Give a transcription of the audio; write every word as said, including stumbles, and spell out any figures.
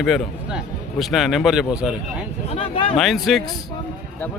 పేరు కృష్ణ. నెంబర్ చెప్పు ఒకసారి. Nine six.